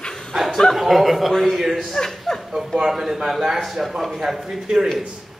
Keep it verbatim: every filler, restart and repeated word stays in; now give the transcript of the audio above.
I took all four years of Bartman. In my last year, I probably had three periods.